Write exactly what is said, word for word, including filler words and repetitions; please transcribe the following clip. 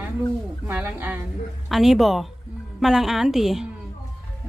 ลูกมาลังอาน อันนี้บ่ มาลังอานติ อืม